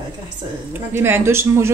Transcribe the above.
كنحس اللي ما عندوش موجود.